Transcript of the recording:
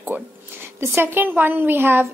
Code. The second one we have